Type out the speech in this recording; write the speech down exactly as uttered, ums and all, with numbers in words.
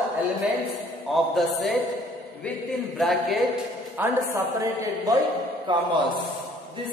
Elements of the set within bracket and separated by commas. This.